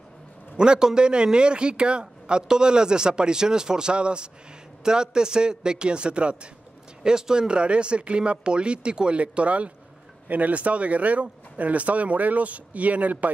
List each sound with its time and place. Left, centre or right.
0.6 s a man's voice: centre; by 13.3 s right